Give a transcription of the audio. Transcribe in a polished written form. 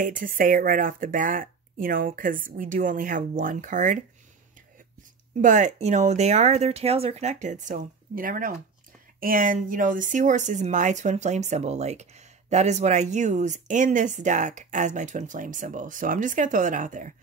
To say it right off the bat, you know, because we do only have one card. But, you know, their tails are connected, so you never know. And, you know, the seahorse is my twin flame symbol. Like, that is what I use in this deck as my twin flame symbol. So I'm just going to throw that out there.